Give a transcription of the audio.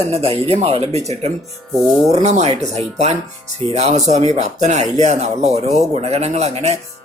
തന്നെ ധൈര്യം അവലംബിച്ചിട്ടും പൂർണ്ണമായിട്ട് സഹിപ്പാൻ ശ്രീരാമസ്വാമി പ്രാപ്തനായില്ല എന്ന് അവളുടെ ഓരോ ഗുണഗണങ്ങൾ അങ്ങനെ